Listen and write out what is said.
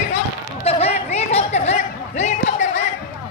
ครับจะแซงสีครับจะแซงสีครับจะแซง